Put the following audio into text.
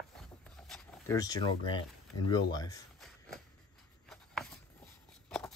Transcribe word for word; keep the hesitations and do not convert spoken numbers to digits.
There's General Grant in real life.